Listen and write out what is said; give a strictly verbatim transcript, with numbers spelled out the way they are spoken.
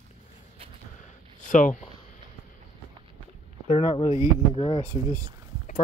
So they're not really eating the grass, they're just